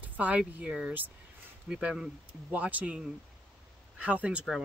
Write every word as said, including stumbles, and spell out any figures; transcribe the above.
Five years, we've been watching how things grow.